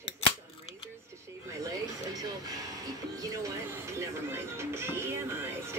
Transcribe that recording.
On razors to shave my legs until, you know what? Never mind. TMI.